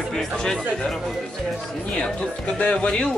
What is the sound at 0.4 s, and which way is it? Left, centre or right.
Speech, centre.